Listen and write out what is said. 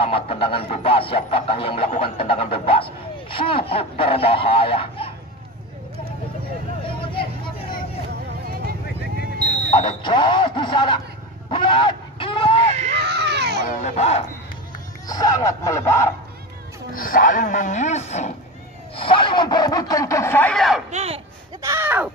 Tendangan bebas, siapakah yang melakukan tendangan bebas? Cukup berbahaya. Ada Jos di sana. Bulan, Iwan melebar, sangat melebar. Saling mengisi, saling memperebutkan ke final.